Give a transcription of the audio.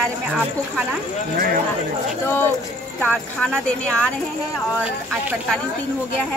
बारे में आपको खाना तो खाना देने आ रहे हैं और आज 45 दिन हो गया है।